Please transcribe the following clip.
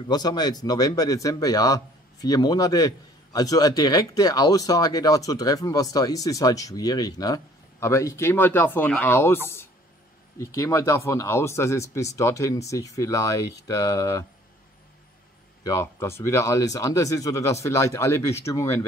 Was haben wir jetzt? November, Dezember, ja, 4 Monate. Also eine direkte Aussage da zu treffen, was da ist, ist halt schwierig, ne? Aber ich gehe mal davon aus, dass es bis dorthin sich vielleicht, ja, dass wieder alles anders ist oder dass vielleicht alle Bestimmungen